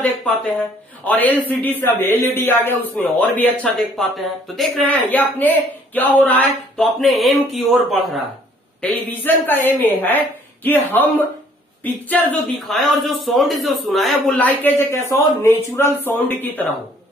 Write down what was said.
देख पाते हैं, और एलसीडी से अब एलईडी आ गया, उसमें और भी अच्छा देख पाते हैं। तो देख रहे हैं ये अपने क्या हो रहा है, तो अपने एम की ओर बढ़ रहा है। टेलीविजन का एम ये है कि हम पिक्चर जो दिखाएं और जो साउंड जो सुनाए वो लाइक एज कैसा हो, नेचुरल साउंड की तरह हो।